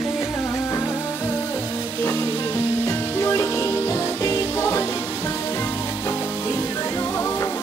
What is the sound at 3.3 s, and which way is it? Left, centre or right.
Music, left.